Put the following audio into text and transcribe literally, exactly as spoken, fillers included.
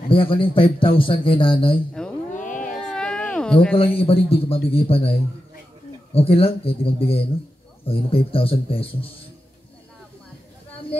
Bigyan ko ng five thousand kay nanay. Oh. Yes, Ewan ko lang yung iba rin, di ko mabigay pa, nay. Okay lang, kahit di magbigay, no? O, yun, five thousand pesos.